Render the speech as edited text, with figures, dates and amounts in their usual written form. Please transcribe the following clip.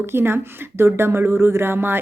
ತಾಲೂಕಿನ ದೊಡ್ಡಮಳೂರು ಗ್ರಾಮ.